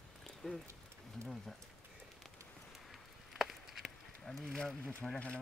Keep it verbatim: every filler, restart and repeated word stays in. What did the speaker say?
Ani ya.